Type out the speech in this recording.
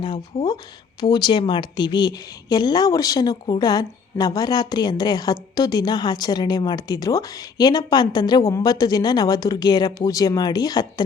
ನಾವು ಪೂಜೆ ಮಾಡ್ತೀವಿ. ಎಲ್ಲ ವರ್ಷವೂ ಕೂಡ ನವರಾತ್ರಿ ಅಂದರೆ 10 ದಿನ ಆಚರಣೆ ಮಾಡ್ತಿದ್ರು. ಏನಪ್ಪ ಅಂತಂದರೆ 9 ದಿನ ನವದುರ್ಗೆಯರ ಪೂಜೆ ಮಾಡಿ 10.